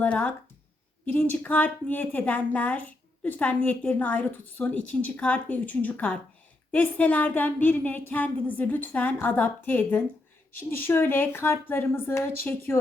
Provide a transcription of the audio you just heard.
Olarak birinci kart niyet edenler lütfen niyetlerini ayrı tutsun. İkinci kart ve üçüncü kart. Destelerden birine kendinizi lütfen adapte edin. Şimdi şöyle kartlarımızı çekiyoruz.